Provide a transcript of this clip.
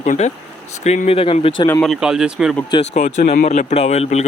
అనుకుంటే స్క్రీన్ మీద కనిపించే నెంబర్లు కాల్ చేసి మీరు బుక్ చేసుకోవచ్చు. నెంబర్లు ఎప్పుడు అవైలబుల్గా.